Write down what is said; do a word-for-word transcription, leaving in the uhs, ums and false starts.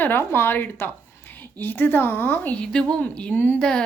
மாறிடுதான். இதுதான் இதுவும் இந்த.